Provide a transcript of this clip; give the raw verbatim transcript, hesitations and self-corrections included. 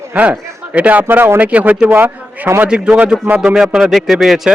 হ্যাঁ, এটা আপনারা অনেকে হয়তো বা সামাজিক যোগাযোগ মাধ্যমে আপনারা দেখতে পেয়েছেন।